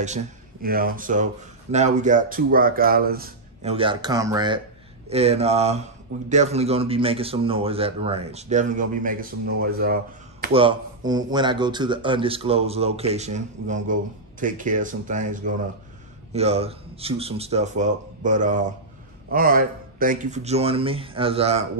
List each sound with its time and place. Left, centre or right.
0.0 s speech: right
10.4 s speech: centre